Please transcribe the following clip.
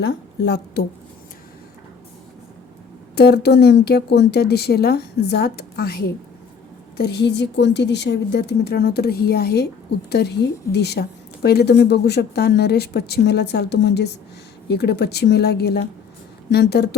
लागतो. तर तो नेमक्या कोणत्या दिशेला जात आहे? तर ही जी कोणती दिशा आहे विद्यार्थी मित्रांनो, तर ही आहे उत्तर ही दिशा. पहिले तुम्ही बघू शकता, नरेश पश्चिमेला चालतो, म्हणजेच इकडे पश्चिमेला गेला. नंतर तो.